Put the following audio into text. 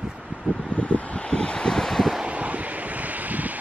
(no speech)